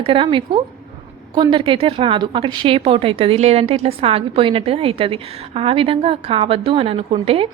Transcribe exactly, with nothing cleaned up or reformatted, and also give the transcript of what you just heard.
దగ్గర మీకు కొందరికైతే రాదు, అక్కడ షేప్ అవుట్ అవుతుంది, లేదంటే ఇట్లా సాగిపోయినట్టుగా అవుతుంది. ఆ విధంగా కావద్దు అని అనుకుంటే.